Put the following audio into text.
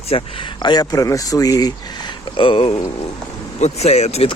А я принесу їй оцей от від.